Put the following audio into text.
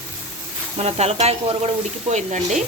మన తలకాయ కూర కూడా ఉడికిపోయిందండి.